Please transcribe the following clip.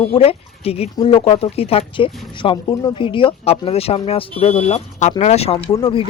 পুকুরে টিকিট মূল্য কত কি থাকছে সম্পূর্ণ ভিডিও আপনাদের সামনে আজ তুলে ধরলাম। আপনারা সম্পূর্ণ ভিডিও।